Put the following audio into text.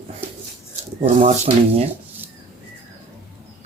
ஒரு மார்க் பண்ணிங்க.